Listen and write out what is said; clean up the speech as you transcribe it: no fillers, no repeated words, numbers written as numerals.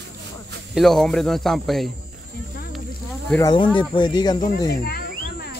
¿Y los hombres dónde están, pues? ¿Pero a dónde, pues? Digan dónde.